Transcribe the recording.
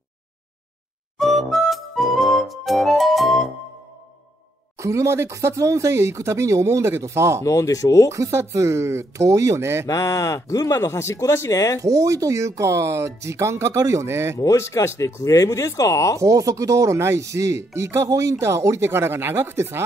車で草津温泉へ行くたびに思うんだけどさ。なんでしょう？草津、遠いよね。まあ、群馬の端っこだしね。遠いというか、時間かかるよね。もしかしてクレームですか？高速道路ないし、伊香保インター降りてからが長くてさ。